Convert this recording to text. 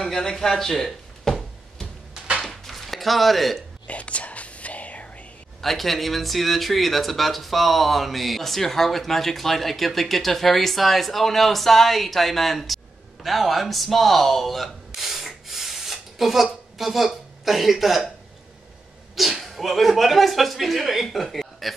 I'm gonna catch it. I caught it. It's a fairy. I can't even see the tree that's about to fall on me. Bless your heart with magic light, I give the gift of fairy size. Oh no, sight, I meant. Now I'm small. Puff up, puff up. I hate that. What am I supposed to be doing? If